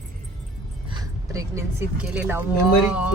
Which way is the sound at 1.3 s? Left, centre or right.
Centre.